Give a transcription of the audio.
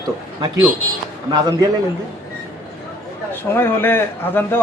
তো না কিও আপনি আজান দিয়ে লাইলেন যে? সময় হলে আজান দেওয়া।